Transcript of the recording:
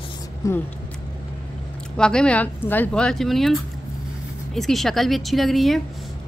वाकई में यार गाइस बहुत अच्छी बनी है, इसकी शक्ल भी अच्छी लग रही है।